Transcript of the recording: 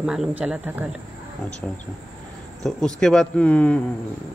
मालूम चला था कल। अच्छा, तो उसके बाद।